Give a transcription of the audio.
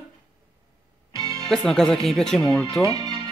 Questa è una cosa che mi piace molto.